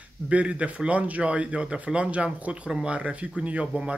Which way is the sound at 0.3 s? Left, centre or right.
Right.